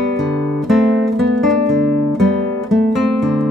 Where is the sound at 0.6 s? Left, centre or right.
Centre.